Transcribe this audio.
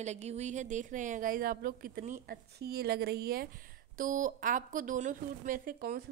लगी हुई है। देख रहे हैं गाइज आप लोग कितनी अच्छी ये लग रही है। तो आपको दोनों सूट में से कौन सा